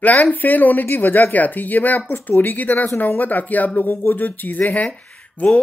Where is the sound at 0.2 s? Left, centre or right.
Left.